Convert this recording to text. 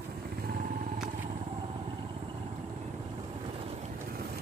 (no speech)